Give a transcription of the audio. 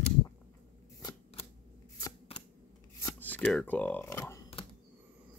Scareclaw.